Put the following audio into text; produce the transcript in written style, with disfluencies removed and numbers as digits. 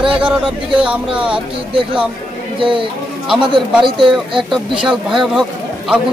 11টার দিকে আমরা আর কি দেখলাম যে আমাদের বাড়িতে একটা বিশাল ভয়াবহ আগুন।